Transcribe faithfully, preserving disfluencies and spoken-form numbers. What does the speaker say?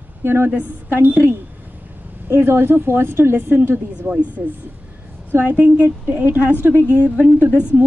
You know, this country is also forced to listen to these voices. So I think it, it has to be given to this movement.